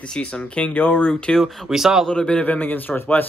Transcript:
To see some King Doerue too. We saw a little bit of him against Northwestern.